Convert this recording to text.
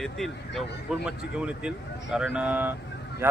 येतील तेव्हा भरपूर मच्छी घेऊन येतील, कारण ह्या.